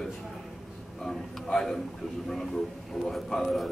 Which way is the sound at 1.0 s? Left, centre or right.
Centre.